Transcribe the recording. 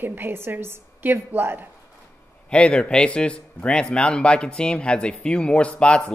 Pacers, give blood. Hey there, Pacers. Grant's mountain biking team has a few more spots